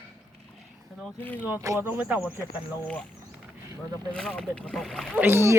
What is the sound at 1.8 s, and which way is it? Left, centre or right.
Speech, right.